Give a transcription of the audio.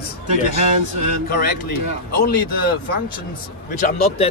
Take your hands and correctly. Yeah. Only the functions which are not that.